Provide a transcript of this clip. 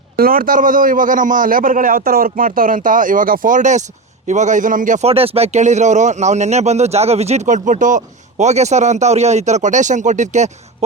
ನೋಡ್ತಾ ಇರ್ಬೋದು ಇವಾಗ ನಮ್ಮ ಲೇಬರ್ಗಳು ಯಾವ ಥರ ವರ್ಕ್ ಮಾಡ್ತಾವ್ರೆ ಅಂತ. ಇವಾಗ 4 ಡೇಸ್, ಇವಾಗ ಇದು ನಮಗೆ 4 ಡೇಸ್ ಬ್ಯಾಕ್ ಕೇಳಿದ್ರು ಅವರು. ನಾವು ನಿನ್ನೆ ಬಂದು ಜಾಗ ವಿಸಿಟ್ ಕೊಟ್ಬಿಟ್ಟು ಓಕೆ ಸರ್ ಅಂತ ಅವ್ರಿಗೆ ಈ ಥರ ಕೊಟೇಶನ್ ಕೊಟ್ಟಿದ್ದಕ್ಕೆ.